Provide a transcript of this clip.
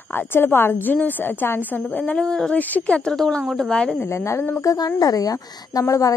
ചിലപ്പോൾ അർജുന് ചാൻസ് ഉണ്ട്. എന്നാലും ഋഷിക്ക് അത്രത്തോളം അങ്ങോട്ട് വരുന്നില്ല. എന്നാലും നമുക്ക് കണ്ടറിയാം. നമ്മൾ.